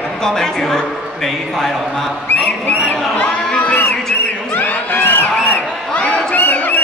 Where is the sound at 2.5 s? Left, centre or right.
Left.